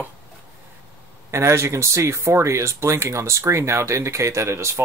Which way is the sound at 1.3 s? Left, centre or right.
Right.